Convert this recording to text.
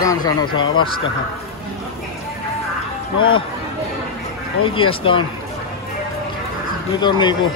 Kansanosaa vastahan. No, oikeastaan nyt on niinku.